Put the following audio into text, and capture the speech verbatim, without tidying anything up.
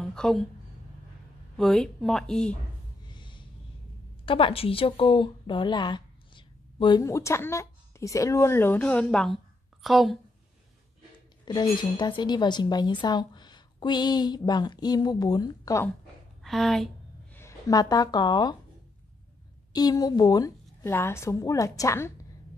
Không với mọi y. Các bạn chú ý cho cô, đó là với mũ chẵn ấy, thì sẽ luôn lớn hơn bằng không. Từ đây thì chúng ta sẽ đi vào trình bày như sau. Quy y bằng y mũ bốn cộng hai. Mà ta có y mũ bốn là số mũ là chẵn.